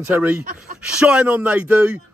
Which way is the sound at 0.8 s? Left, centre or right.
Centre.